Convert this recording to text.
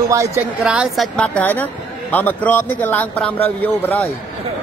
វាយចេញក្រៅសាច់បាត់ទៅហើយណាបើមកក្របនេះក៏ឡើង500 view បណ្ដោយ។